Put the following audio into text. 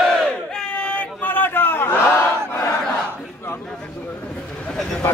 एक मराठा.